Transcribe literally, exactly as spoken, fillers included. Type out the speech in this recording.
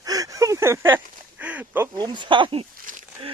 แม่ตกหลุมซ้ำ